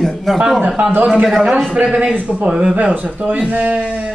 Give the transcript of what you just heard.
Να Πάντα, πάντα. Ό,τι και να κάνεις πρέπει να έχεις σκοπό. Βεβαίως, αυτό είναι.